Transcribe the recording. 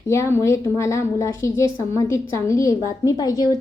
यामुळे तुम्हाला मुलाशी जे संबंधित चांगली बातमी पाहिजे होती.